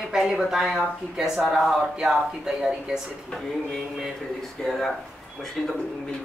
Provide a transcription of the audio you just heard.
पहले बताएं आपकी कैसा रहा और क्या आपकी तैयारी कैसे थी? ये मेन में फिज़िक्स के मुश्किल तो।